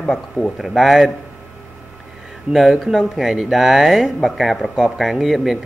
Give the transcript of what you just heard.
បើខ្ពស់ត្រដែត។ នៅក្នុងថ្ងៃនេះដែរ បើការប្រកបការងារមាន